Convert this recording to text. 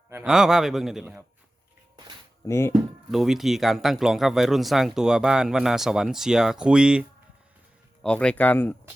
อ้าวพาไปเบิ่งหน่อยดิ นี่ครับ อันนี้ดูวิธีการตั้งกลองครับวัยรุ่นสร้างตัวบ้านวนาสวรรค์เสียคุย ออกรายการ